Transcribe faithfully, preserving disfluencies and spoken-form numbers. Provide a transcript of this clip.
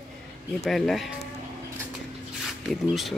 ये पहला है, ये दूसरा।